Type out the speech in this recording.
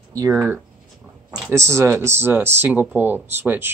This is a single pole switch.